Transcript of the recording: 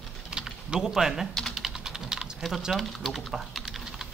Logo bar였네. 네, header 점 logo bar.